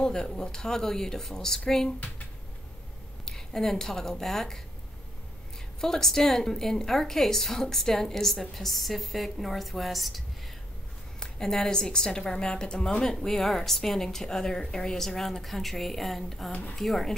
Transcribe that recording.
That will toggle you to full screen and then toggle back. Full extent, in our case, full extent is the Pacific Northwest, and that is the extent of our map at the moment. We are expanding to other areas around the country, and if you are